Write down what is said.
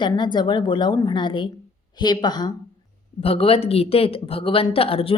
त्यांना जवळ बोलावून म्हणाले, हे पहा, भगवद्गीतेत भगवंत अर्जुन.